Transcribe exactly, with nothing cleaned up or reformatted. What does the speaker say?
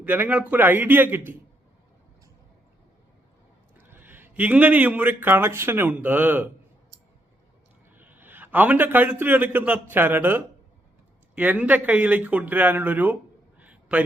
ജനങ്ങൾക്കൊരു idea കിട്ടി, ഇങ്ങനെയും ഒരു കണക്ഷനുണ്ട്. അവന്റെ കഴുത്തിൽ എടുക്കുന്ന ചരട് എന്റെ കയ്യിലേക്ക് കൊണ്ടുവരാനുള്ളൊരു.